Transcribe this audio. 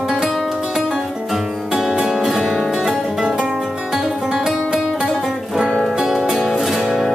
(no speech)